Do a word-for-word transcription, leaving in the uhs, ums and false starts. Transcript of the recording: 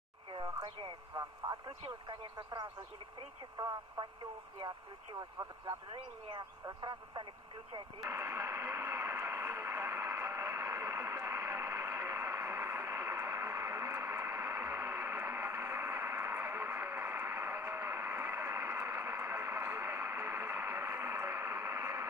Хозяйство. Отключилось, конечно, сразу электричество в поселке, отключилось водоснабжение, сразу стали подключать. Социальные объекты, как мы уже слышали, подключены.